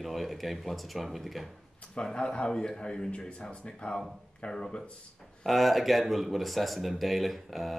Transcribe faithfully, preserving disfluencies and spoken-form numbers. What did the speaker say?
You know, a game plan to try and win the game. Fine. How, how are you, how are your injuries? How's Nick Powell, Gary Roberts? Uh, again, we're, we're assessing them daily. Uh,